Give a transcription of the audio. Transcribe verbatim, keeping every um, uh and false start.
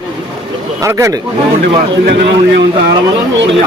നടക്കണ്ട്.